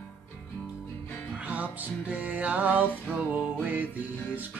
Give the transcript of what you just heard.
Perhaps someday I'll throw away these.